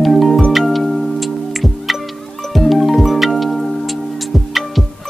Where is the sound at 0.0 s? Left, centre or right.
Centre.